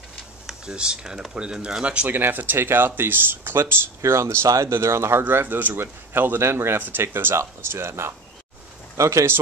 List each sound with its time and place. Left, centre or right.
0.7 s speech: centre
2.0 s speech: right
4.0 s speech: right
5.3 s speech: right
6.8 s speech: right
8.9 s speech: right